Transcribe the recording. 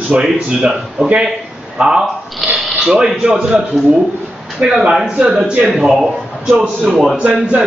垂直的，OK，好，所以就这个图，那个蓝色的箭头就是我真正。